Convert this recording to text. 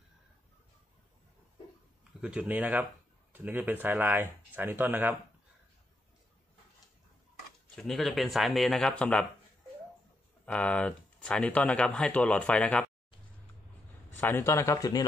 ก็คือจุดนี้นะครับ จุดนี้ก็จะเป็นสายลายสาย neutral นะครับ จุดนี้ก็จะเป็นสาย main นะครับสำหรับ สาย neutral นะครับ ให้ตัวหลอดไฟนะครับ สาย neutral นะครับ จุดนี้